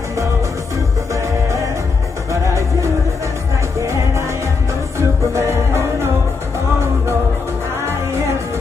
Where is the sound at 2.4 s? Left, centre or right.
Right.